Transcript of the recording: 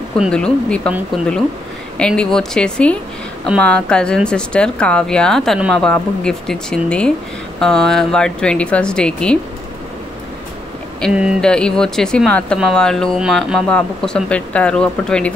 కుందులు, దీపం కుందులు. అండ్ ఇవి వచ్చేసి మా కజిన్ సిస్టర్ కావ్య, తను మా బాబుకి గిఫ్ట్ ఇచ్చింది వాడి 21st డేకి. అండ్ ఇవి వచ్చేసి మా అత్తమ్మ వాళ్ళు మా బాబు కోసం పెట్టారు అప్పుడు 21.